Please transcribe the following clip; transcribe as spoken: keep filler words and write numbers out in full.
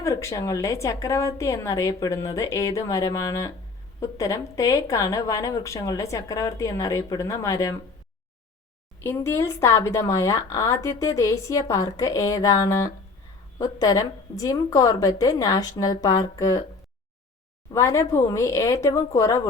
വൃക്ഷങ്ങളുടെ ചക്രവർത്തി എന്നറിയപ്പെടുന്നത് ഏത് മരമാണ്? ഉത്തരം തേക്കാണ് വനവൃക്ഷങ്ങളുടെ ചക്രവർത്തി എന്നറിയപ്പെടുന്ന മരം. ഇന്ത്യയിൽ സ്ഥാപിതമായ ആദ്യത്തെ ദേശീയ പാർക്ക് ഏതാണ്? ഉത്തരം Jim Corbett national park. വനഭൂമി ഏറ്റവും കുറവുള്ള.